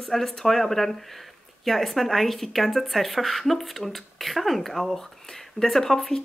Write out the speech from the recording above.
Ist alles toll, aber dann ja, ist man eigentlich die ganze Zeit verschnupft und krank auch. Und deshalb hoffe ich,